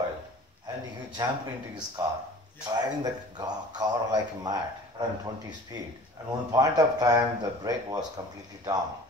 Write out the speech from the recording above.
And he jumped into his car, driving the car like mad, 120 speed. And one point of time, the brake was completely down.